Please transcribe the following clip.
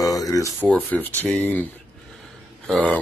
It is 4:15.